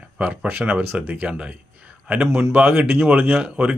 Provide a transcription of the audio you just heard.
Perfection അവർ ശ്രദ്ധിക്കാണ്ടായി. അതിന്റെ മുൻഭാഗം ഇടിഞ്ഞു പൊളിഞ്ഞ് ഒരു